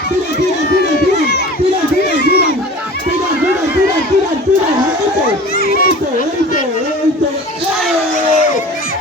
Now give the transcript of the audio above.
Tidak, tidak, tidak, tidak, tidak, tidak, tidak, tidak, tidak, tidak, tidak, tidak. এই তো, এই তো, এই তো, এই তো।